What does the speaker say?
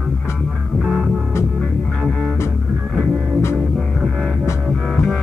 (no speech)